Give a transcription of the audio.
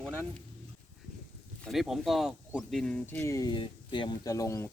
วันนั้น ตอนนี้ผมก็ขุดดินที่เตรียมจะลง